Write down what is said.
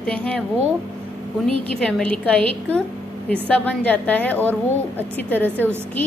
हैं वो उन्हीं की फैमिली का एक हिस्सा बन जाता है और वो अच्छी तरह से उसकी।